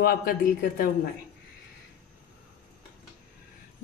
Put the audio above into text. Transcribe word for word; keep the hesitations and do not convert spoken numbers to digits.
आपका दिल करता है वो बनाएं।